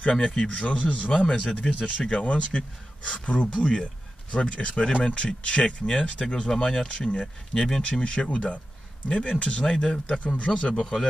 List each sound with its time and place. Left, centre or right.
0.1 s speech: centre
0.5 s speech: left; by 7.8 s centre
7.8 s speech: left
9.7 s speech: centre
10.2 s speech: left
10.5 s speech: centre